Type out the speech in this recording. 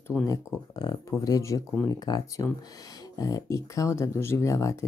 Tu neko povređuje komunikacijom i kao da doživljavate.